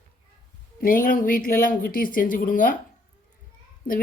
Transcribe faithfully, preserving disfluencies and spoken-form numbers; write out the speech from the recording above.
நீங்களும் உங்கள் வீட்டிலலாம் உங்கள் குட்டீஸ் செஞ்சு கொடுங்க. இந்த.